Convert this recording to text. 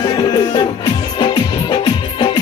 (no speech)